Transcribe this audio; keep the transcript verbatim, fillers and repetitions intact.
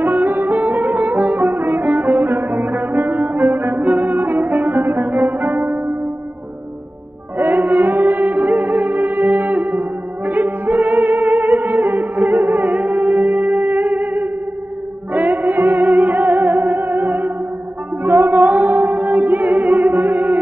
Eridim için için, eriyen zaman gibi.